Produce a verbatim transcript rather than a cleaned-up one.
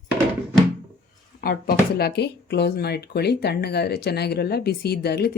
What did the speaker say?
Hot ಬಾಕ್ಸಲ್ಲಿ ಹಾಕಿ close ಮಾಡಿ ಇಟ್ಕೊಳ್ಳಿ. ತಣ್ಣಗಾದರೆ ಚೆನ್ನಾಗಿರೋಲ್ಲ, ಬಿಸಿ ಇದ್ದಾಗಲೇ.